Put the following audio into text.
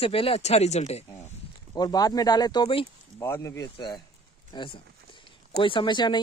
से पहले अच्छा रिजल्ट है। हाँ। और बाद में डाले तो भी? बाद में भी अच्छा है। ऐसा कोई समस्या नहीं।